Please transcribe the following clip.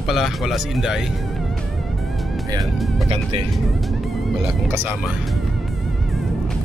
Pala, wala si Inday. Ayan, bakante. Wala akong kasama.